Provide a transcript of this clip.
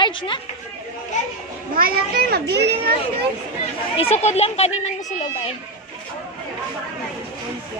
Large na. Bahala kayo, mabili na sila. Isukod lang kani man mo sulob ay.